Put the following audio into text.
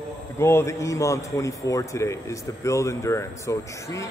The goal of the EMOM 24 today is to build endurance. So treat